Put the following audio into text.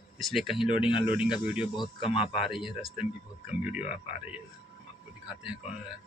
इसलिए कहीं loading unloading का वीडियो बहुत कम आ पा रही है, रास्ते में भी बहुत कम वीडियो आ पा रही है। हम आपको दिखाते हैं।